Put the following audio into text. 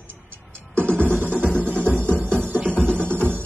(no speech)